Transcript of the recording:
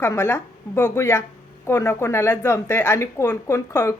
का मला? बघूया कोणाकोणाला जमतंय आणि कोण कोण खळ.